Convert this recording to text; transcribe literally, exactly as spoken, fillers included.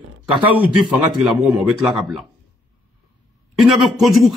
ka taa y'u di fanga tigilamɔgɔw ma, u bɛ tila ka bila. I ɲɛ bɛ kojugu.